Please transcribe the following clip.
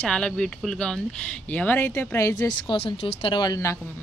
చాలా బ్యూటిఫుల్గా ఉంది. ఎవరైతే ప్రైజెస్ కోసం చూస్తారో వాళ్ళు నాకు.